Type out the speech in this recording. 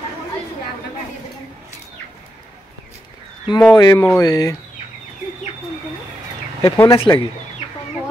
ମୋଏ ମୋଏ। ଏ phone ଆସିଲା କି?